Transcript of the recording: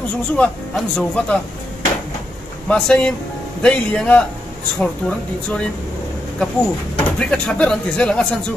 Zung zung a, an zo vat a. Mahsengin daily anga chhawr tur an tih chuanin ka pu brick a tha ber an ti zel ang a chhan chu.